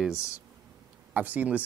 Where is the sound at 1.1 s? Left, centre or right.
Centre.